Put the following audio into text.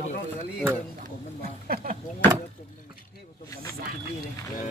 เหลือลี่กลมมันมา วงเหลือกลมหนึ่งที่ผสมกันไม่เป็นกินลี่เลย